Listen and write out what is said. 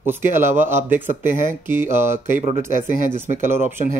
उसके अलावा आप देख सकते हैं कि कई प्रोडक्ट्स ऐसे हैं जिसमें कलर ऑप्शन है।